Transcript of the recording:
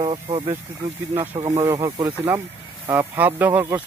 বেশ কিছু কীটনাশক আমরা ব্যবহার করেছিলাম, ফাঁদ ব্যবহার।